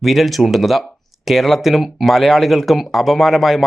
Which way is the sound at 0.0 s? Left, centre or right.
Centre.